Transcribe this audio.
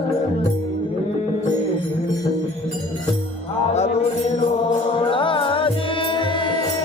घालून लोळाजी.